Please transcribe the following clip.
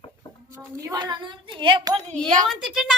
నీ వల్ల ఏ ఏమని తిట్టినా?